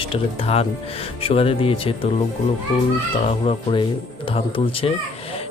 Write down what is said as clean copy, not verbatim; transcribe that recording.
ধান শুকাতে দিয়েছে। তো লোকগুলো ফুল তাড়াহুড়া করে ধান তুলছে।